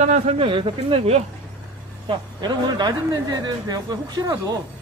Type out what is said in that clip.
간단한 설명 여기서 끝내고요. 자, 여러분 오늘 낮은 렌즈에 대해서 배웠고요. 혹시라도